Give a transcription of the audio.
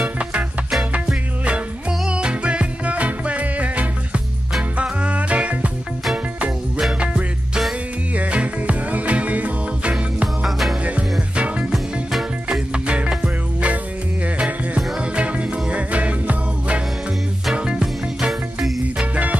I can feel you moving away, honey, for every day. Girl, you're moving away from me. In every way. Girl, you're moving away from me. Deep down.